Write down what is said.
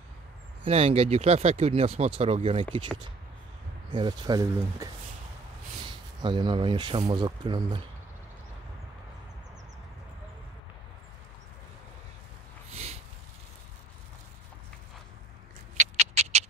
Ne engedjük lefeküdni, azt mocorogjon egy kicsit, mielőtt felülünk. Nagyon aranyosan mozog különben.